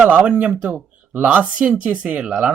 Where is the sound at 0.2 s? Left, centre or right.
Right.